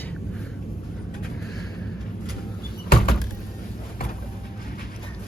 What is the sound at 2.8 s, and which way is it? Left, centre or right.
Door, left.